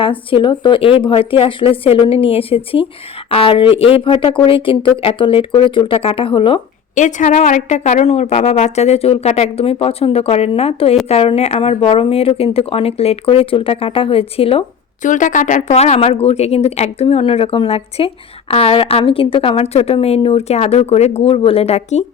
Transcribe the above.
Chance ছিল, তো এই ভয়টি আসলে সেলুনে নিয়ে এসেছি। আর এই ভয়টা করেই কিন্তু এত লেট করে চুলটা কাটা হলো। এছাড়াও আরেকটা কারণ, ওর বাবা বাচ্চাদের চুল কাটা একদমই পছন্দ করেন না, তো এই কারণে আমার বড় মেয়েরও কিন্তু অনেক লেট করে চুলটা কাটা হয়েছিল। চুলটা কাটার পর আমার গুড়কে কিন্তু একদমই অন্যরকম লাগছে। আর আমি কিন্তু আমার ছোট মেয়ে নূরকে আদর করে গুড় বলে ডাকি।